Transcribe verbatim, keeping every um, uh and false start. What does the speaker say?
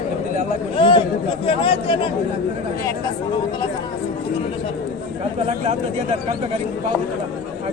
কালকে লাগলে হাতটা দিয়ে দেন, কালকে গাড়ি পাওয়া যেত না।